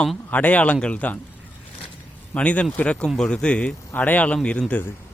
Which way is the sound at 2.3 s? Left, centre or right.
Centre.